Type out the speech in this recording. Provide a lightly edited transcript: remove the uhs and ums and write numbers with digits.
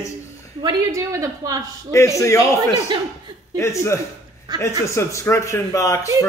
What do you do with a plush? It's the office. It's a subscription box.